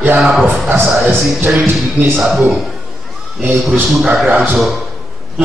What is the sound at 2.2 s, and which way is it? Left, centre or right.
Speech, centre.